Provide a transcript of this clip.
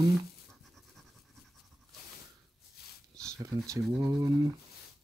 71.